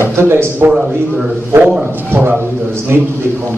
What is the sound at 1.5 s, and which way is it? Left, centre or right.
Speech, right.